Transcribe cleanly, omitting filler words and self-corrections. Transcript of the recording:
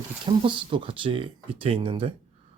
캔버스도 같이 밑에 있는데.